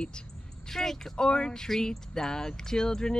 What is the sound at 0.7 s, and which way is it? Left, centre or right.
Speech, centre.